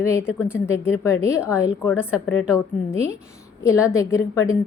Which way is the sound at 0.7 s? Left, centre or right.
Centre.